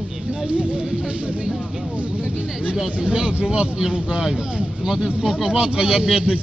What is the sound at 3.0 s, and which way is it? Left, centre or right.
Speech, right.